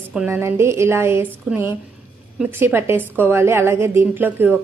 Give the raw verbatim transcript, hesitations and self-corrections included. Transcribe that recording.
వేసుకున్నానండి. ఇలా వేసుకుని మిక్సీ పట్టేసుకోవాలి. అలాగే దీంట్లోకి ఒక